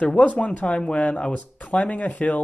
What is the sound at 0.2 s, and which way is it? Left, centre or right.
Speech, left.